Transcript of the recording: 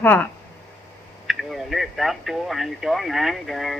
พ่อ เออ เลขสามตัวให้สองหางก็